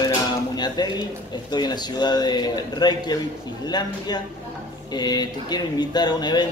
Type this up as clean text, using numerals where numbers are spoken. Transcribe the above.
Muñategui, estoy en la ciudad de Reykjavik, Islandia. Te quiero invitar a un evento.